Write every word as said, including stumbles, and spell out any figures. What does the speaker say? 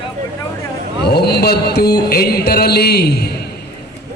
ಒಂಬತ್ತು ಎಂಟರಲ್ಲಿ.